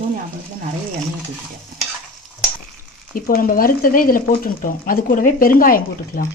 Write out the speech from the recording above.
ஞாபகத்தில் நிறைய எண்ணெயை ஊற்றிட்டேன். இப்போ நம்ம வறுத்ததை இதில் போட்டுட்டோம். அது கூடவே பெருங்காயம் போட்டுக்கலாம்.